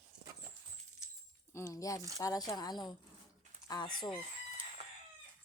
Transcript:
Yan. Para siyang ano, aso.